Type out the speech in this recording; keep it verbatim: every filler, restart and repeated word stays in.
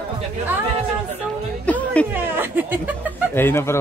Ah, son tuyas. Ey, no, pero...